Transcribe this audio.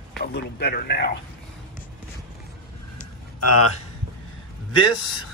A little better now. This